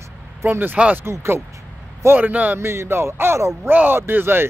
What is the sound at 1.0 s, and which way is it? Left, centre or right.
Speech, right.